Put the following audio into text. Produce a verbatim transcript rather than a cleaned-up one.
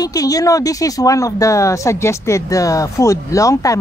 Thinking, you know, this is one of the suggested uh, food long time.